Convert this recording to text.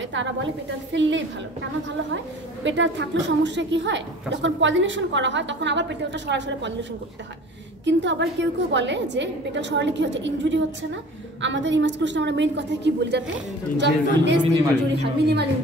তারা বলে পেটাল ফেললেই ভালো। কেন ভালো হয়? পেটাল থাকলে সমস্যা কি হয়, যখন পলিনেশন করা হয় তখন আবার পেটালটা সরাসরি পলিনেশন করতে হয়। কিন্তু আবার কেউ কেউ বলে যে পেটাল সরালে কি হচ্ছে, ইনজুরি হচ্ছে না। আমাদের ইমাস্কুলেশন আমরা মেইন কথা কি বলি, যাতে যত লেস ইনজুরি হয়, মিনিমাল।